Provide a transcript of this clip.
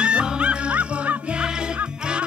Gonna forget.